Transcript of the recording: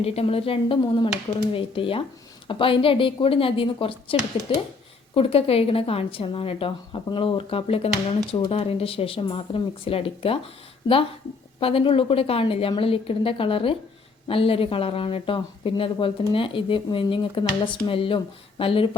വേണ്ടിയിട്ട് നമ്മൾ 2-3 മണിക്കൂറൊന്ന് വെയിറ്റ് ചെയ്യുക. അപ്പോൾ അതിന്റെ ഇടയിൽ കൂടെ ഞാൻ അതിൽ നിന്ന് കുറച്ചെടുത്തിട്ട് കുടുക്ക കഴുകണ കാണിച്ചു തന്നാണ് കേട്ടോ. അപ്പോൾ നിങ്ങൾ ഓർക്കാപ്പിളിയൊക്കെ നല്ലോണം ചൂടാറിയതിന്റെ ശേഷം മാത്രം മിക്സിയിലടിക്കുക. ഇതാ അപ്പം അതിന്റെ ഉള്ളിൽ കൂടെ കാണില്ല നമ്മൾ ലിക്വിഡിന്റെ കളറ് നല്ലൊരു കളറാണ് കേട്ടോ. പിന്നെ അതുപോലെ തന്നെ ഇത് നിങ്ങൾക്ക് നല്ല സ്മെല്ലും നല്ലൊരു